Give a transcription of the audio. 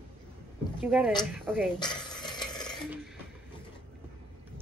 You gotta, okay.